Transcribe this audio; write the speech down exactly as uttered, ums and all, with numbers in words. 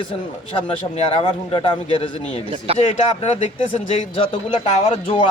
সামনাসামনি, আর আমার হুন্ডাটা আমি গ্যারেজে নিয়ে গেছি। যে এটা আপনারা দেখতেছেন যে যতগুলো টাওয়ার জোড়া।